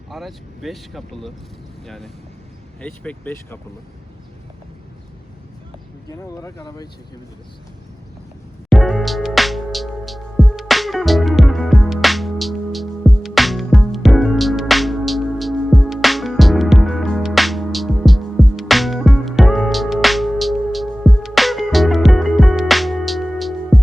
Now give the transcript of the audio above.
Araç 5 kapılı, yani hatchback 5 kapılı. Genel olarak arabayı çekebiliriz.